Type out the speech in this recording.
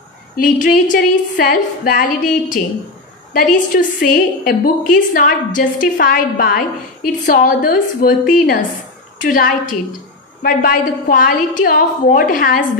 Literature is self-validating. That is to say, a book is not justified by its author's worthiness to write it, but by the quality of what has